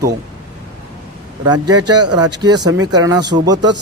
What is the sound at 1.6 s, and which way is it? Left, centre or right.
Speech, right.